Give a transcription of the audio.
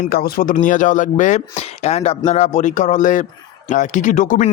কাগজপত্র নিয়ে যাওয়া লাগবে অ্যান্ড আপনারা পরীক্ষার হলে কী কী ডকুমেন্ট।